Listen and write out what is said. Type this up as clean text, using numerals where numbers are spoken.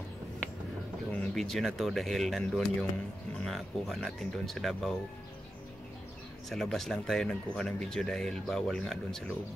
Yung video na to dahil nandun yung mga kuha natin doon sa Davao. Sa labas lang tayo nagkuha ng video dahil bawal nga doon sa loob.